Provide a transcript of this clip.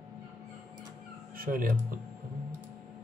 Şöyle yapalım.